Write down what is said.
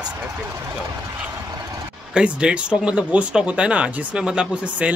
है, फिर उधर जाओ। कहीं डेड स्टॉक मतलब वो स्टॉक होता है ना जिसमें मतलब आप उसे सेल।